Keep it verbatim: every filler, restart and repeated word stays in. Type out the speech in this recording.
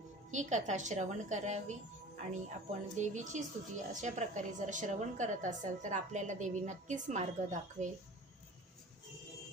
ही कथा श्रवण करावी आणि आपण देवीची स्तुती अशा प्रकारे जर श्रवण करत असाल तर आपल्याला देवी नक्कीच मार्ग दाखवेल.